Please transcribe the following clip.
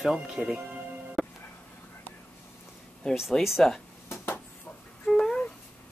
Film, kitty. There's Lisa.